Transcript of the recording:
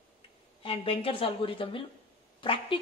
And Banker's algorithm will practically.